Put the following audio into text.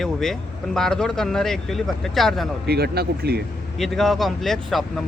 उभे, पण मारझोड करणारे ॲक्च्युली फक्त चार जण होते. ही घटना कुठली आहे? ईदगाव complex, shop number.